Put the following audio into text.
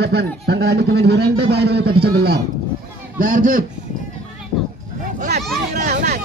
தங்கள் அணிக்கு வேண்டி 2 பாயிண்டுகளை தட்டிச் சென்றுள்ளார். ஜார்ஜ்.